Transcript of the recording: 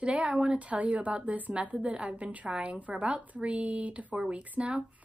Today I want to tell you about this method that I've been trying for about 3 to 4 weeks now.